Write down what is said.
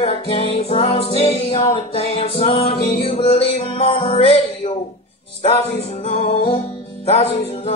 I came from, still the only damn song. Can you believe I'm on the radio? Just thought you should know, thought you should know.